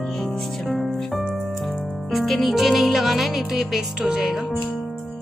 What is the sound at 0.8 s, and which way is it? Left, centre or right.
Music, centre.